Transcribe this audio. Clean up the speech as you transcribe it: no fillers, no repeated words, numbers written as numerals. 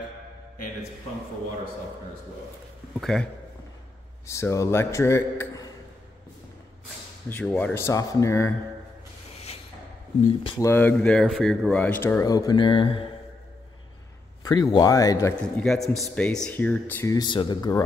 And it's plumbed for water softener as well. Okay. So electric. There's your water softener. Neat plug there for your garage door opener. Pretty wide, like you got some space here too, so the garage.